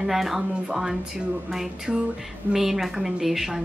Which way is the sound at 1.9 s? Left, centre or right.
Centre.